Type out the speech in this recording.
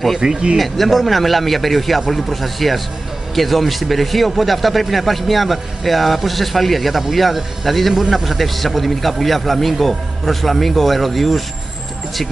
Αποθήκη. Ναι, δεν μπορούμε να μιλάμε για περιοχή απολύτου προστασίας και δόμηση στην περιοχή, οπότε αυτά πρέπει να υπάρχει μια απόσταση ασφαλείας για τα πουλιά. Δηλαδή δεν μπορεί να προστατεύσεις αποδημητικά πουλιά, φλαμίγκο, ροζ φλαμίγκο, ερωδιούς,